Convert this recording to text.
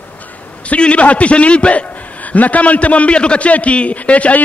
Sijui nibahatishe nimpe, na kama nitamwambia tukacheki HIV.